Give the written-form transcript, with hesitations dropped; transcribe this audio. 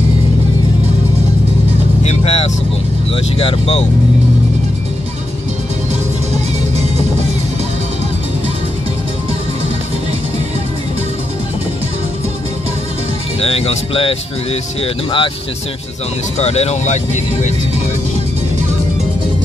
Impassable unless you got a boat. They ain't gonna splash through this here. Them oxygen sensors on this car, they don't like getting wet too much.